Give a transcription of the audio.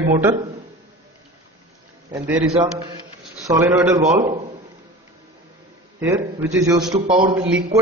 Motor, and there is a solenoidal valve here which is used to power the liquid